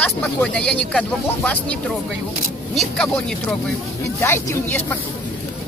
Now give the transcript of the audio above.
Спокойно, я никого вас не трогаю. Никого не трогаю. И дайте мне спокойно.